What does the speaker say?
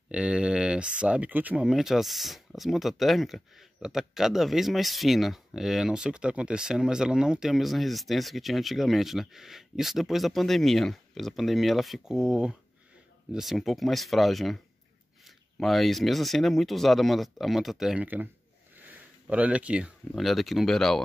sabe que ultimamente as mantas térmicas, ela tá cada vez mais fina. Não sei o que tá acontecendo, mas ela não tem a mesma resistência que tinha antigamente, né? Isso depois da pandemia, né? Depois da pandemia ela ficou, assim, um pouco mais frágil, né? Mas mesmo assim ainda é muito usada a manta térmica, né? Agora olha aqui, dá uma olhada aqui no beiral, ó.